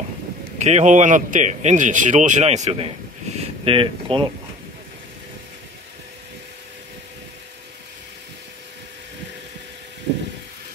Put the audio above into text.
警報が鳴ってエンジン始動しないんですよね。で、この。